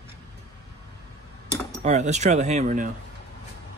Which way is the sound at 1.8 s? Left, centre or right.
Right.